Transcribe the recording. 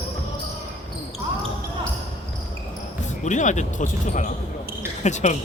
우리랑 할 때 더 집중하나? 참.